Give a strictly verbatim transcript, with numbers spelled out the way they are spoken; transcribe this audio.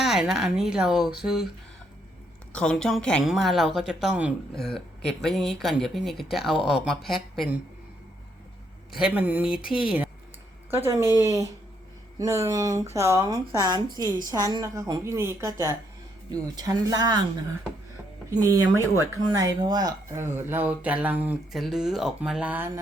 ได้นะ อันนี้เราซื้อ ของช่องแข็งมาเราก็จะต้องเออเก็บไว้อย่างนี้ก่อน เดี๋ยวพี่นีก็จะเอาออกมาแพ็คเป็น ให้มันมีที่นะ ก็จะมี หนึ่งสองสามสี่ชั้นนะคะ ของพี่นีก็จะอยู่ชั้นล่างนะคะ พี่นียังไม่อวดข้างในเพราะว่า เออเราจะลังจะลื้อออกมาล้านนะ